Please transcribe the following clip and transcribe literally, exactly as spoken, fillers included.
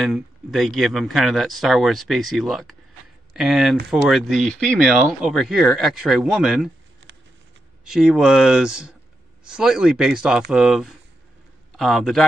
And they give him kind of that Star Wars spacey look. And for the female over here, X-Ray Woman, she was slightly based off of uh, the